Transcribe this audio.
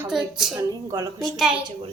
একটুখানি গলা খুসখুস করছে বলে।